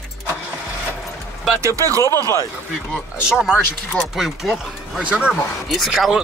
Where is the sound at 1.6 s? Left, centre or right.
Right.